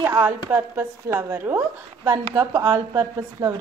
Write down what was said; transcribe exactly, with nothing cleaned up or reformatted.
All purpose flour one cup all purpose flour.